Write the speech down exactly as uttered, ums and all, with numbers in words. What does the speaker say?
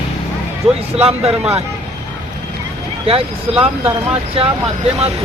जो इस्लाम धर्म आहे, त्या इस्लाम धर्माच्या माध्यमातून.